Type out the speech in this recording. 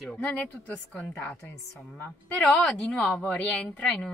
Non è tutto scontato, insomma. Però di nuovo rientra in un